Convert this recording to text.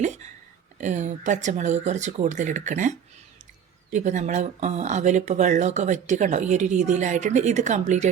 പച്ചമുളക് കുറച്ച് കൂടുതൽ എടുക്കണേ. ഇപ്പോൾ നമ്മൾ അവലിപ്പോൾ വെള്ളമൊക്കെ വറ്റി കണ്ടോ, ഈ ഒരു രീതിയിലായിട്ടുണ്ട്. ഇത് കംപ്ലീറ്റ്.